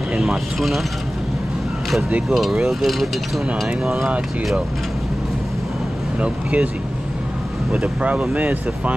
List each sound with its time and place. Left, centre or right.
0.1 s speech: centre
2.2 s speech: centre
6.2 s speech: right
7.7 s speech: right